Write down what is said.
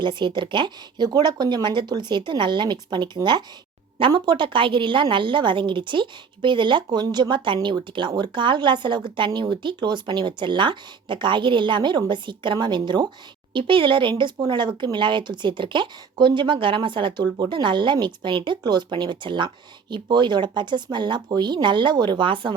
இதில் சேர்த்துருக்கேன். இது கூட கொஞ்சம் மஞ்சத்தூள் சேர்த்து நல்லா மிக்ஸ் பண்ணிக்கோங்க. நம்ம போட்ட காய்கறிலாம் நல்லா வதங்கிடுச்சு. இப்போ இதில் கொஞ்சமாக தண்ணி ஊற்றிக்கலாம். ஒரு 1/4 கிளாஸ் அளவுக்கு தண்ணி ஊற்றி க்ளோஸ் பண்ணி வச்சிடலாம். இந்த காய்கறி எல்லாமே ரொம்ப சீக்கிரமாக வெந்துடும். இப்போ இதில் 2 ஸ்பூன் அளவுக்கு மிளகாய்த்தூள் சேர்த்துருக்கேன். கொஞ்சமாக கரம் மசாலா தூள் போட்டு நல்லா மிக்ஸ் பண்ணிவிட்டு க்ளோஸ் பண்ணி வச்சிடலாம். இப்போது இதோட பச்சை ஸ்மெல்லாம் போய் நல்ல ஒரு வாசம்.